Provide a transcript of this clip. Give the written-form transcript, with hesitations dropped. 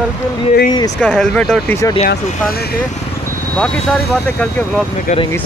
कल के लिए ही इसका हेलमेट और टी शर्ट यहाँ से उठाने थे, बाकी सारी बातें कल के व्लॉग में करेंगे।